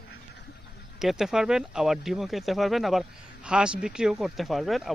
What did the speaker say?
খেতে পারবেন, আবার ডিমও খেতে পারবেন, আবার হাঁস বিক্রিও করতে পারবেন।